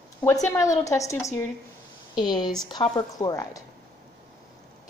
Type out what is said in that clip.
What's in my little test tubes here is copper chloride.